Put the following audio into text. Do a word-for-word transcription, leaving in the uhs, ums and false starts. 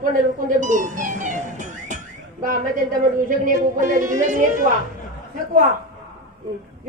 ಕೊಂಡೆ ಉಳ್ಕೊಂಡೇ ಬಿಡು. ಬಾ, ಮತ್ತೆಂತ ಮಾಡುದು? ಸಗಣಿ ಹಾಕು ಬಂದಾಗಿ ಸಗಣಿ ಹಾಕುವ. ಹಾಕುವ. ಹ್ಮ್.